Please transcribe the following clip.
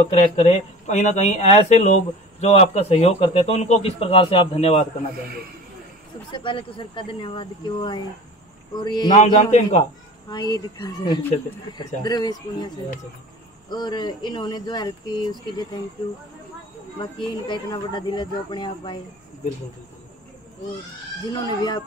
Crack करे, कहीं ना कहीं ऐसे लोग जो आपका सहयोग करते हैं तो उनको किस प्रकार से आप धन्यवाद करना चाहेंगे? सबसे पहले तो सर का धन्यवाद कि वो आए। और ये नाम जानते हैं इनका? हाँ, ये दिखा। अच्छा। द्रवेश पुनिया सर। अच्छा। और इन्होंने जो हेल्प की उसके लिए thank you. बाकी इनका इतना बड़ा दिल है जो अपने आप आए। बिल्कुल बिल्कुल। और जिन्होंने भी आप।